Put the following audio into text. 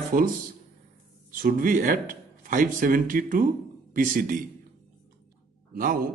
Baffles should be at 572 PCD. Now